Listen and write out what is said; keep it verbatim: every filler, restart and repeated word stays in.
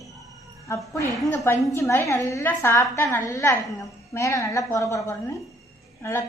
அப்படி இருக்குங்க. பஞ்சு மாதிரி நல்லா சாப்பிட்டா நல்லா இருக்குங்க. மேலே நல்லா பொற பொற பொறன்னு நல்லா.